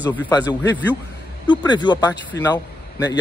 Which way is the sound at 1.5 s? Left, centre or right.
Centre.